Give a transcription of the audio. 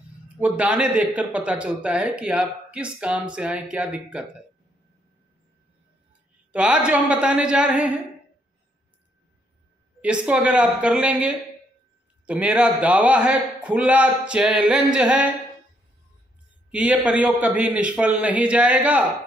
वो दाने देखकर पता चलता है कि आप किस काम से आए, क्या दिक्कत है। तो आज जो हम बताने जा रहे हैं, इसको अगर आप कर लेंगे तो मेरा दावा है, खुला चैलेंज है कि यह प्रयोग कभी निष्फल नहीं जाएगा।